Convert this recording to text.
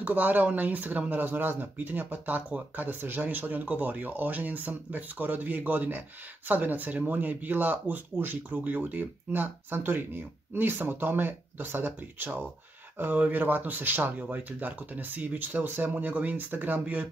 Odgovarao na Instagramu na raznorazna pitanja, pa tako kada se ženiš, on je odgovorio: oženjen sam već skoro 2 godine. Svadbena ceremonija je bila uz uži krug ljudi na Santoriniju. Nisam o tome do sada pričao. Vjerovatno se šalio voditelj Darko Tanasijević, sve u svemu njegov Instagram bio je